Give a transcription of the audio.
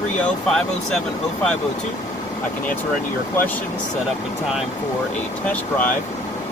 507-507-0502. I can answer any of your questions, set up a time for a test drive.